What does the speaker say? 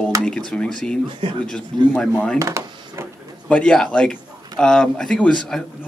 Naked swimming scene. It just blew my mind. But yeah, like, I think it was, I